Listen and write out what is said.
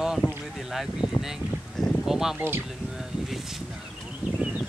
Ũndũ wĩthĩlaa kwĩlĩ nenge. Ko mwamba ũvulanw'a iveti na andũũme.